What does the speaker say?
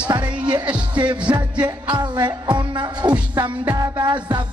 Starý je ještě v řadě, ale ona už tam dává za.